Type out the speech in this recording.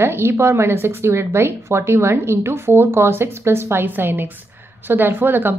E power minus x divided by 41 into 4 cos x plus 5 sin x. So therefore the